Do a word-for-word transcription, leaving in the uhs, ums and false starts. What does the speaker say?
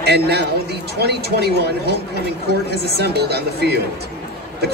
And now the twenty twenty-one Homecoming Court has assembled on the field. The